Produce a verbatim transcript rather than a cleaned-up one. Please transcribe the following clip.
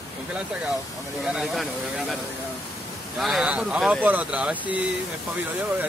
¿Con qué la han sacado? Americana, americano, ¿no? Americano. Americano. Vale, vamos por, vamos por otra, a ver si me espabilo yo, porque